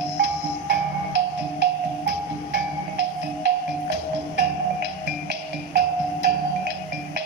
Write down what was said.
(no speech)